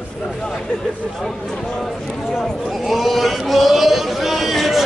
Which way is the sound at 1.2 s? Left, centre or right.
Centre.